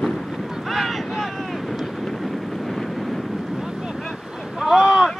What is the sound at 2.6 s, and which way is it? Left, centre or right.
Vehicle, centre.